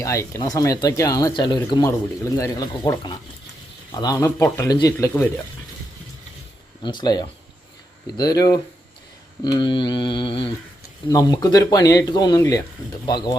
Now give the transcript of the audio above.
അയക്കണ സമയത്തൊക്കെയാണ് ചിലർക്ക് മറുപടികളും കാര്യങ്ങളൊക്കെ കൊടുക്കണം. അതാണ് പൊട്ടലും ചീറ്റലൊക്കെ വരിക. മനസ്സിലായോ? ഇതൊരു നമുക്കിതൊരു പണിയായിട്ട് തോന്നുന്നില്ല. ഇത് ഭഗവാൻ.